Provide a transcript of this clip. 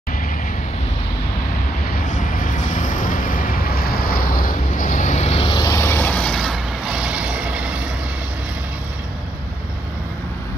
(no speech)